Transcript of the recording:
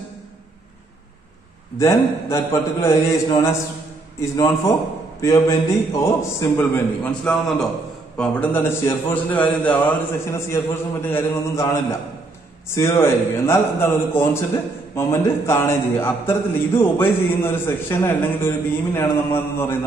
Then that particular area is known for pure bending or simple bending. മനസ്സിലാവുന്നുണ്ടോ? അപ്പൊ അവിടെ എന്താണ് shear ഫോഴ്സിന്റെ കാര്യം? എന്താ? ആ ഒരു സെക്ഷന് ഷിയർ ഫോഴ്സും മറ്റു കാര്യങ്ങളൊന്നും കാണില്ല, സീറോ ആയിരിക്കും. എന്നാൽ എന്താണ്, ഒരു കോൺസ്റ്റന്റ് മൊമെന്റ് കാണുകയും ചെയ്യും. അത്തരത്തിൽ ഇത് ഒബൈ ചെയ്യുന്ന ഒരു സെക്ഷൻ അല്ലെങ്കിൽ ഒരു ബീമിനെയാണ് നമ്മൾ എന്തെന്ന് പറയുന്നത്?